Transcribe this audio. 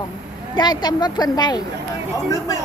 ยายจำรถเพิ่นได้ ผมนึกไม่